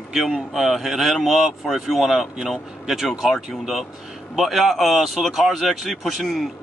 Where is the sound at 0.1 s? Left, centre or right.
Centre.